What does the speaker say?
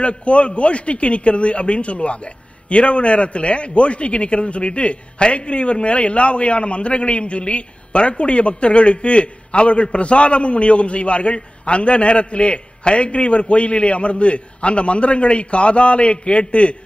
கோஷ்டிக்கு நிற்கிறது அப்படின்னு சொல்லுவாங்க. இரவு நேரத்தில் கோஷ்டிக்கு நிற்கிறதுன்னு சொல்லிட்டு ஹயக்ரீவர் மேல எல்லா வகையான மந்திரங்களையும் சொல்லி வரக்கூடிய பக்தர்களுக்கு அவர்கள் பிரசாதமும் விநியோகம் செய்வார்கள். அந்த நேரத்திலே ஹயக்ரீவர் கோயிலிலே அமர்ந்து அந்த மந்திரங்களை காதாலே கேட்டு